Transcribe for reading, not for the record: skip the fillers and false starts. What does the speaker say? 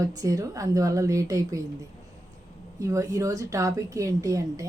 వచ్చారు, అందువల్ల లేట్ అయిపోయింది. ఈరోజు టాపిక్ ఏంటి అంటే,